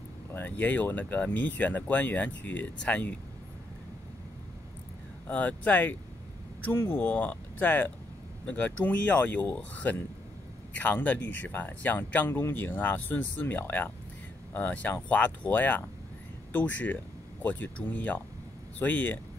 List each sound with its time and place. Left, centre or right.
0.3 s speech: left
5.2 s speech: centre